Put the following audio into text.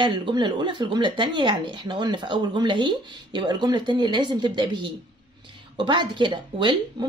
الجملة الأولى في الجملة الثانية، يعني إحنا قلنا في أول جملة he، يبقى الجملة الثانية لازم تبدأ ب he. وبعد كده will.